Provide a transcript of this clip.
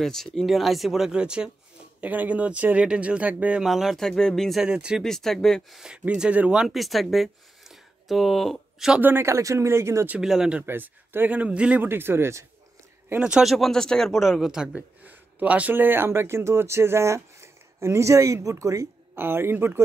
রয়েছে, ইন্ডিয়ান আইসি প্রোডাক্ট রয়েছে। এখানে কিন্তু হচ্ছে রেড এঞ্জেল থাকবে, মালহার থাকবে, বিন সাইজের 3 পিস থাকবে, বিন সাইজের 1 পিস থাকবে। তো সব ধরনের কালেকশন মিলেই কিন্তু হচ্ছে বিলাল এন্টারপ্রাইজ। তো এখানে দিল্লি বুটিক্সও রয়েছে, এখানে 650 টাকার প্রোডাক্ট থাকবে। তো আসলে আমরা কিন্তু হচ্ছে যা নিজেরাই ইনপুট করি, আর ইনপুট করে।